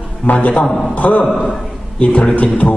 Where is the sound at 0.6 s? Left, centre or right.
Centre.